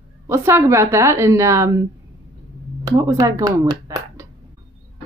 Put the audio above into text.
Let's talk about that, and what was I going with that?